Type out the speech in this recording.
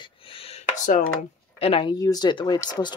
So, and I used it the way it's supposed to.